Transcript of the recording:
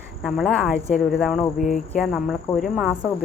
നമ്മൾ ആഴ്ചയിൽ ഒരു തവണ ഉപയോഗിക്കുക. നമ്മളൊക്കെ ഒരു മാസം.